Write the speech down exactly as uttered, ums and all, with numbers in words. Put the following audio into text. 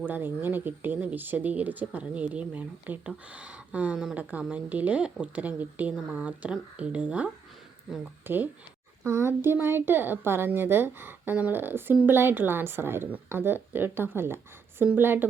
കൂടാതെ എങ്ങനെ കിട്ടിയെന്ന് വിശദീകരിച്ച് പറഞ്ഞു തരികയും വേണം കേട്ടോ. നമ്മുടെ കമൻറ്റിൽ ഉത്തരം കിട്ടിയെന്ന് മാത്രം ഇടുക. ഓക്കെ, ആദ്യമായിട്ട് പറഞ്ഞത് നമ്മൾ സിമ്പിളായിട്ടുള്ള ആൻസറായിരുന്നു. അത് ടഫല്ല, സിമ്പിളായിട്ട്.